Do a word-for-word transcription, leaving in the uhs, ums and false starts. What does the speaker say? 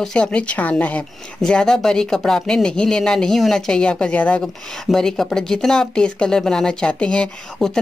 उसे आपने छानना है। ज़्यादा बारीक कपड़ा आपने नहीं लेना, नहीं होना चाहिए आपका ज़्यादा बारीक कपड़ा। जितना आप तेज़ कलर बनाना चाहते हैं उतना।